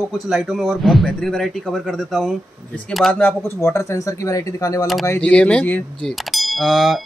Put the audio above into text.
कुछ लाइटों में और बहुत बेहतरीन वैरायटी कवर कर देता हूँ। इसके बाद मैं आपको कुछ वाटर सेंसर की वैरायटी दिखाने वाला हूँ गाइस। दिए में जी।